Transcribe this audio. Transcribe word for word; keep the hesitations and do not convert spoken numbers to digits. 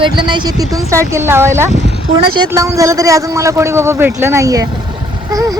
भेटलं नाही शेत, तिथून स्टार्ट केलं लावायला. पूर्ण शेत लावून झालं तरी अजून मला कोणी बाबा भेटलं नाहीये.